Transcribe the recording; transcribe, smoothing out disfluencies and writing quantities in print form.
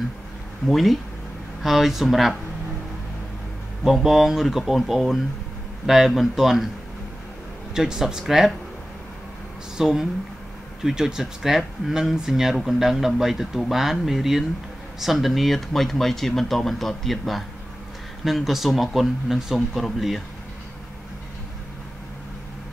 មួយនេះហើយសម្រាប់បងបងឬក៏បងប្អូនដែលមិនទាន់ចុច Subscribe សូមជួយចុច Subscribe និងសញ្ញារូបកណ្ដឹងដើម្បីទទួលបានមេរៀនសន្ទនាថ្មីៗជាបន្តបន្តទៀតបាទនិងក៏សូមអរគុណនិងសូមគោរពលា។